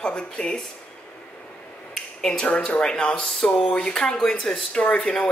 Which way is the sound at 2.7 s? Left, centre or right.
Centre.